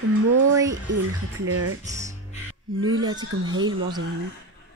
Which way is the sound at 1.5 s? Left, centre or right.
Right.